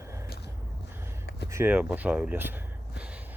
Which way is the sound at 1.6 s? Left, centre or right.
Right.